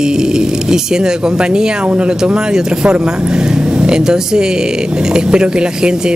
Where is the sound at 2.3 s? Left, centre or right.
Centre.